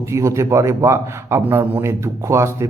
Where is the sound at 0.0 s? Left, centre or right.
Right.